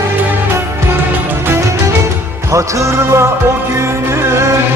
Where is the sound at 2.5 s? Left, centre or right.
Right.